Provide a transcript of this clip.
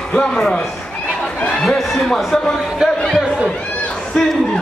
Glamorous. Mercy Mwa. Second, third person, Cindy.